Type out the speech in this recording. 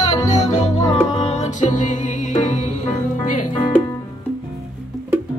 I never want to leave. Yeah.